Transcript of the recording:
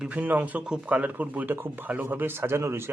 বিভিন্ন অংশ খুব কালারফুল, বইটা খুব ভালোভাবে সাজানো রয়েছে।